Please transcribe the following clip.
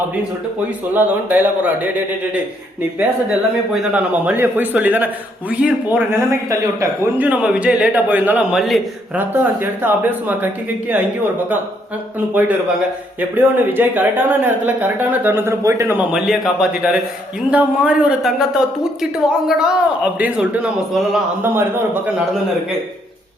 அப்படின்னு சொல்லிட்டு பொய் சொல்லாதவன் டைலாக் வரா. டே டே டே டே டே, நீ பேசுறது எல்லாமே போய் தான்டா. நம்ம மல்லியை பொய் சொல்லி தானே உயிர் போற நிலைமைக்கு தள்ளி விட்ட. கொஞ்சம் நம்ம விஜய் லேட்டா போயிருந்தாலும் மல்லி ரத்தம் அந்த எடுத்து அப்படியே சும்மா கக்கி கக்கி அங்கேயும் ஒரு பக்கம் போயிட்டு இருப்பாங்க. எப்படியோ ஒன்று விஜய் கரெக்டான நேரத்துல கரெக்டான தருணத்துல போயிட்டு நம்ம மல்லியை காப்பாத்திட்டாரு. இந்த மாதிரி ஒரு தங்கத்தை தூக்கிட்டு வாங்கடா அப்படின்னு சொல்லிட்டு நம்ம சொல்லலாம். அந்த மாதிரி தான் ஒரு பக்கம் நடந்துன்னு இருக்கு.